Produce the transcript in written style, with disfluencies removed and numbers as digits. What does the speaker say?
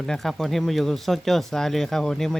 นะครับ วันนี้มาอยู่กับช่องโจ้สายเลยครับ วันนี้มา